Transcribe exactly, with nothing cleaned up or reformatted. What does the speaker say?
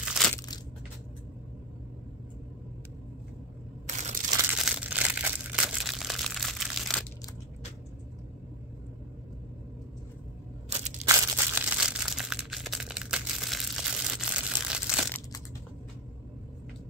(no speech)